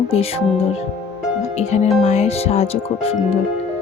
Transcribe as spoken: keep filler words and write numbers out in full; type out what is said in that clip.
বেশ সুন্দর। এখানের মায়ের সাজও খুব সুন্দর।